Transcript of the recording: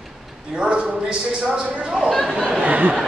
The Earth would be 6,000 years old.